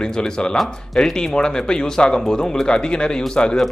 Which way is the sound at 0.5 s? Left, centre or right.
Centre.